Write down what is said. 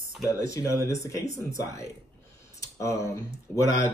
That lets you know that it's a case inside. What I